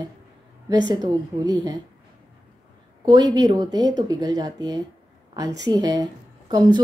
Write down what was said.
वैसे तो वो भोली है, कोई भी रो दे तो पिघल जाती है, आलसी है, कमज़ोर।